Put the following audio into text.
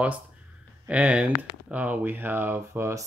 And we have